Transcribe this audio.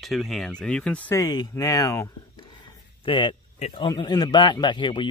Two hands. And you can see now that in the back here where you